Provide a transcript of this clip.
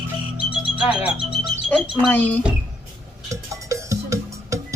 ได้แล้ว เอ็ดใหม่